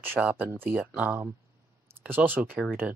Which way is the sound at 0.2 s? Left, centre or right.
Right.